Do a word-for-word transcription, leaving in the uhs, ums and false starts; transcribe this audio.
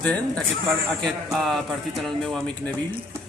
D'aquest par- aquest uh, partit en el meu amic Neville.